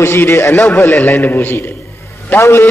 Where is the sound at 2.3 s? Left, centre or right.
Left.